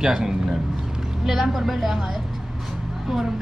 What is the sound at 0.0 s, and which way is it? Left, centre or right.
Speech, centre.